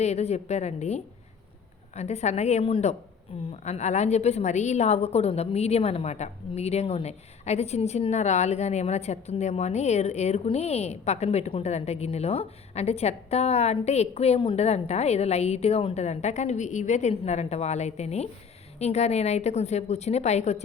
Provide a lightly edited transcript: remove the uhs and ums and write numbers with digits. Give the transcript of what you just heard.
ఏదో చెప్పారండి. అంటే సన్నగా ఏముండవు. అలా అని చెప్పేసి మరీ లావుగా కూడా ఉండవు. మీడియం అనమాట. మీడియంగా ఉన్నాయి. అయితే చిన్న చిన్న రాళ్ళు కానీ ఏమైనా చెత్త ఉందేమో అని ఏరుకుని పక్కన పెట్టుకుంటుందంట గిన్నెలో. అంటే చెత్త అంటే ఎక్కువ ఏమి ఉండదంట, ఏదో లైట్గా ఉంటుందంట. కానీ ఇవే తింటున్నారంట వాళ్ళైతేని. ఇంకా నేనైతే కొంచెంసేపు కూర్చుని పైకి వచ్చి.